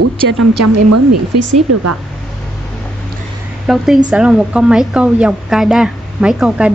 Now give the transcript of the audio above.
Trên 500 em mới miễn phí ship được ạ. Đầu tiên sẽ là một con máy câu dòng Kaida. Máy câu Kaida.